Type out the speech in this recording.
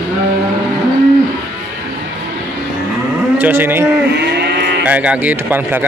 Jos ini. Kayak kaki depan belakang.